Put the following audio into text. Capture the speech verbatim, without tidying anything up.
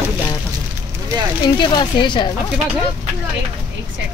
इनके पास है शायद। आपके पास है? एक एक सेट।